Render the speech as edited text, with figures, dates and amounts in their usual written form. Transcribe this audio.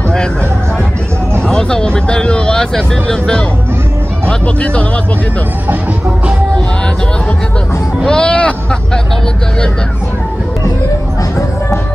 Bueno, vamos a vomitar y luego hace así bien feo. Más poquito, no más poquito. Ah, no más poquito. ¡Oh! Da mucha vuelta.